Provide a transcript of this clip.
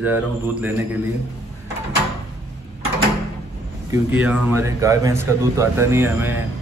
जा रहा हूँ दूध लेने के लिए, क्योंकि यहाँ हमारे गाय भैंस का दूध तो आता नहीं है, हमें।